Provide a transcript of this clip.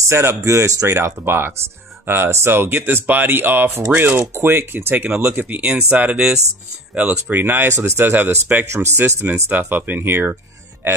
Set up good straight out the box. So get this body off real quick and taking a look at the inside of this. That looks pretty nice. So this does have the Spectrum system and stuff up in here.